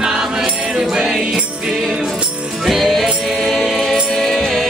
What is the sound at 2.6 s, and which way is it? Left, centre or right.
Music, centre.